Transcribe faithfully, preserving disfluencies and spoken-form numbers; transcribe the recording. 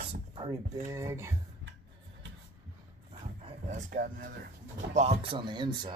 It's pretty big. All right, that's got another box on the inside.